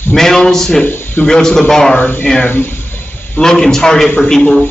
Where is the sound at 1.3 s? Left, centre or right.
Centre.